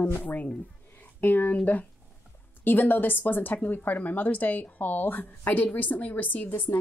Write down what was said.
Ring. And even though this wasn't technically part of my Mother's Day haul, I did recently receive this